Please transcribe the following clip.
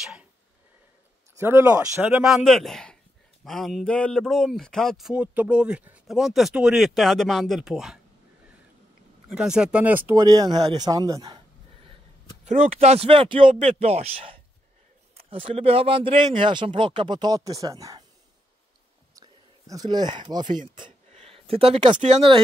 Ser du Lars, här är mandel. Mandelblom, kattfot och blå. Det var inte stor yta jag hade mandel på. Jag kan sätta nästa år igen här i sanden. Fruktansvärt jobbigt Lars. Jag skulle behöva en dräng här som plockar potatisen. Det skulle vara fint. Titta vilka stenar jag.